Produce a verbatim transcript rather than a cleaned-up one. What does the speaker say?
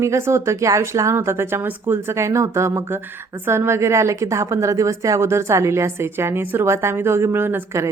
मी कसं होतं की आयुष लहान होता, त्याच्यामुळे स्कूलचं काही नव्हतं. मग सण वगैरे आलं की दहा पंधरा दिवस ते अगोदर चाललेले असायचे आणि सुरुवात आम्ही दोघे मिळूनच करायचो.